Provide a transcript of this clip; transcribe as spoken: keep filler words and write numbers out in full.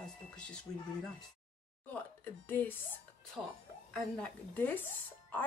Look is just really, really nice. Got this top, and like this, I